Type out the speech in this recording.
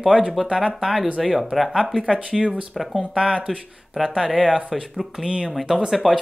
Pode botar atalhos aí, ó, para aplicativos, para contatos, para tarefas, para o clima. Então você pode